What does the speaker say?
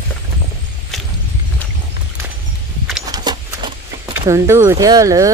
Tuần tu thế lỡ.